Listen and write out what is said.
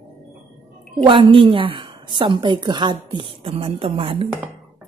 Wanginya sampai ke hati, teman-teman.